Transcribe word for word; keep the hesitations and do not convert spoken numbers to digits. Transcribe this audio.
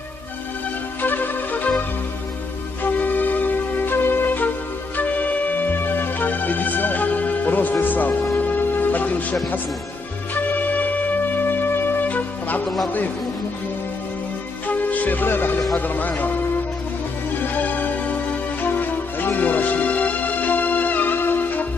Édition Rose des Sables، قدم الشاب حسني عبد اللطيف، الشاب رابح اللي حاضر معانا، امين ورشيد.